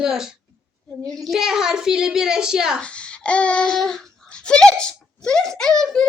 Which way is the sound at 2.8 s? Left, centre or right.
Centre.